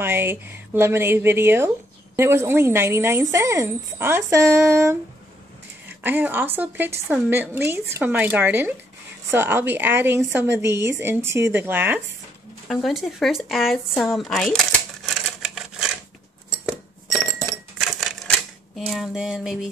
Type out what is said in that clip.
My lemonade video. It was only 99 cents. Awesome! I have also picked some mint leaves from my garden, so I'll be adding some of these into the glass. I'm going to first add some ice, and then maybe